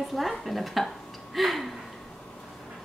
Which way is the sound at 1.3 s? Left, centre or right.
Centre.